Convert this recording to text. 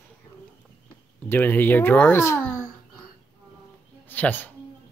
Doing your drawers? Сейчас.